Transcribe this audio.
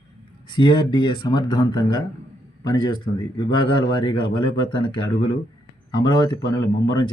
CRDA సమర్థవంతంగా పనిచేస్తుంది. విభాగాల వారీగా బలోపేతానికి అడుగులు. అమరావతి పనులు ముమ్మరం.